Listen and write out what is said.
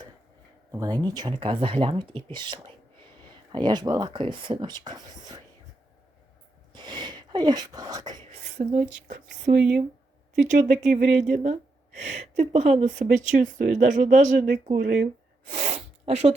Ну, вони нічого не кажуть, заглянуть і пішли. А я ж балакаю з синочком своїм. А я ж балакаю з синочком своїм. Ти чого такий вредина? Ти погано себе чувствуєш, даже не курив. А що?